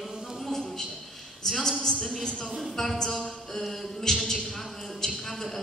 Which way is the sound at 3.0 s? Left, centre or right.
Centre.